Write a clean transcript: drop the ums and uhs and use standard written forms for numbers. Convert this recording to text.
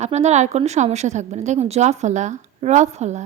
আপনাদের আর কোনো সমস্যা থাকবে না। দেখুন, জ ফলা, র ফলা।